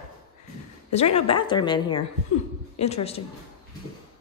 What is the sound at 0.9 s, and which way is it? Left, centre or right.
A woman's voice, centre.